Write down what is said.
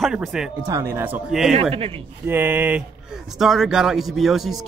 100%. Entirely an asshole. Yeah. Anyway. Definitely. Yay. Starter got out Ichibiyoshi.